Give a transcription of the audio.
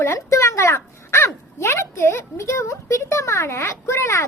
மூலம் துவங்கலாம். ஆம், எனக்கு மிகவும் பிடித்தமான குறளாக.